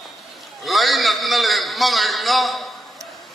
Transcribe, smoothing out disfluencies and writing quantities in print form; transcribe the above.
Lainatna leh hmangaihna.